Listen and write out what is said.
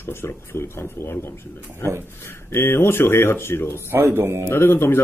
かしたらそういう感想があるかもしれないですね。はい。大塩平八郎さん。はい、どうも。伊達君、富澤。